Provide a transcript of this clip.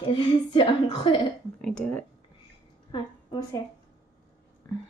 It is to unclip. Let me do it. Hi, almost here.